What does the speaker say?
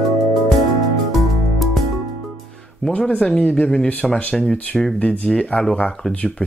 Bonjour les amis et bienvenue sur ma chaîne YouTube dédiée à l'oracle du